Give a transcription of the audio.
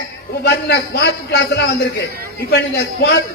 இப்ப பாத்தீங்கன்னா smart class எல்லாம் வந்திருக்கு. இப்ப நீங்க ஸ்மார்ட்